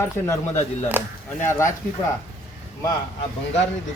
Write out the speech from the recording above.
છે નર્મદા જિલ્લાનો અને આ રાજપીપળામાં આ ભંગારની.